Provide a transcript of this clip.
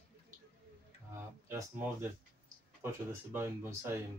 Ja sam ovde počeo da se bavim bonsaijem.